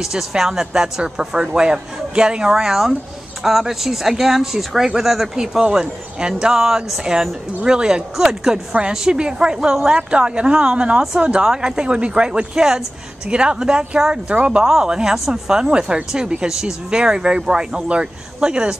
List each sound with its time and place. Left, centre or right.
0.0 s speech: centre